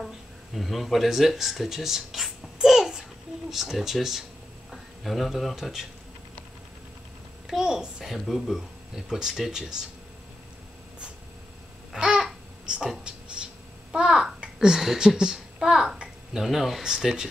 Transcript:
Mm-hmm. What is it? Stitches? Stitches. Stitches. No, no, no, don't touch. Please. Hey, boo-boo. They put stitches. Stitches. Bark. Stitches. Bark. No, no, stitches.